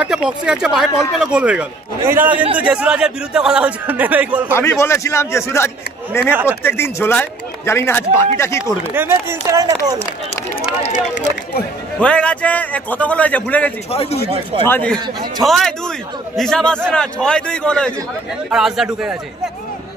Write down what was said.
একটা বক্সে আছে, বাই বল পেলে গোল হয়ে গেল। এই দাদা কিন্তু জেসুরাজের বিরুদ্ধে কথা বলছে, নেমেই গোল। আমি বলেছিলাম জেসুরাজ নেমে প্রত্যেকদিন ঝোলায়, জানি না আজ বাকিটা কি করবে। নেমে 3 সেকেন্ডে গোল হয়ে গেছে। কত গোল হয়েছে ভুলে গেছি। 6-2, 6-2, হিসাব আসছে না। 6-2 গোল হয়েছে। আর আজদা ঢুকে গেছে।